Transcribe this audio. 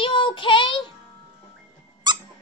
You okay?